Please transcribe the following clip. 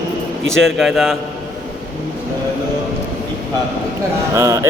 কিসের কায়দা? হ্যাঁ।